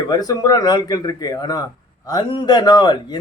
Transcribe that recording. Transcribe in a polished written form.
வருஷம் பூரா நாட்கள் இருக்கு. ஆனா அந்த நாள்.